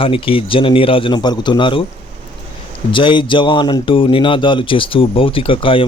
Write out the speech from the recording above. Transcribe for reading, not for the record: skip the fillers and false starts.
జన నీరాజనం పలుకుతున్నారు. జై జవాన్ అంటూ నినాదాలు చేస్తూ భౌతిక కాయం.